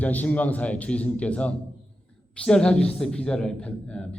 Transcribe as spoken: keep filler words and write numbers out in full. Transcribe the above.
신광사의 주지스님께서 피자를 사주셨어요. 피자를.